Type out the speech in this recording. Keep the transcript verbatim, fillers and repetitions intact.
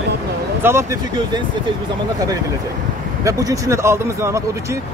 Cavab deyib ki, gözləyin, sizə tez bir zamanda xəbər ediləcək. Və bugünkü gündə də aldığımız məlumat odur ki,